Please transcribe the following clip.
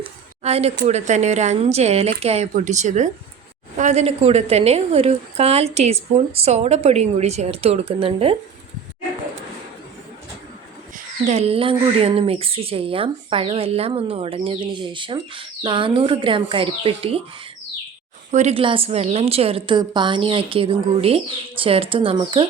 അതിന്റെ കൂടെ തന്നെ ഒരു 5 ഏലക്കായ പൊടിച്ചത്, അതിന്റെ കൂടെ തന്നെ ഒരു 1/4 ടീസ്പൂൺ സോഡപ്പൊടിയും കൂടി ചേർത്ത് കൊടുക്കുന്നുണ്ട്. ഇതെല്ലാം കൂടി ഒന്ന് മിക്സ് ചെയ്യാം. പഴമെല്ലാം ഒന്ന് ഉടഞ്ഞതിന് ശേഷം 400 ഗ്രാം കരിപ്പെട്ടി ഒരു ഗ്ലാസ് വെള്ളം ചേർത്ത് പാനിയാക്കിയതും കൂടി ചേർത്ത് നമുക്ക്